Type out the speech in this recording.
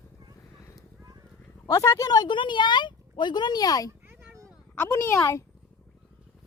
ও সাকিন, ওইগুলো নিয়ে আয়, ওইগুলো নিয়ে আয়, আবু নিয়ে আয়।